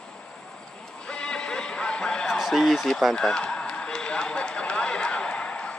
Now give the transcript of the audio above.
40 ผ่านไป